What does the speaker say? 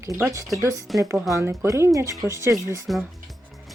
Бачите, досить непогане коріннячко. Ще, звісно,